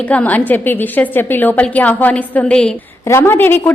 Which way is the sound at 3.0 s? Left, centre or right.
Left.